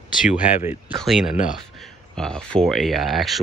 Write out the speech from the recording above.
to have it clean enough for a